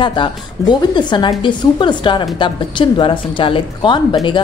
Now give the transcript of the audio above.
ख्याता Govind Sanadhya superstar Amitabh Bachchan द्वारा संचालित कौन बनेगा।